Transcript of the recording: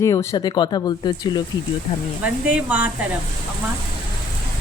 ওর সাথে কথা বলতে হচ্ছিল ভিডিও থামিয়ে। বন্দে মাতরম। আম্মা।